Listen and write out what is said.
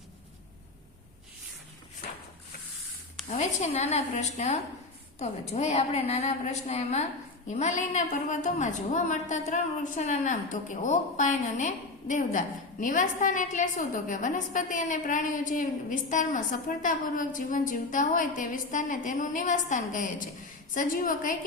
હવે છે નાના પ્રશ્ન. તો હવે જોઈએ આપણે નાના પ્રશ્ન. એમાં હિમાલયના પર્વતોમાં જોવા મળતા ત્રણ વૃક્ષોના નામ? તો કે ઓક, પાઇન અને દેવદાર. નિવાસસ્થાન એટલે શું? તો કે વનસ્પતિ અને પ્રાણીઓ જે વિસ્તારમાં સફળતાપૂર્વક જીવન જીવતા હોય તે વિસ્તારને તેનું નિવાસસ્થાન કહે છે. સજીવો કઈ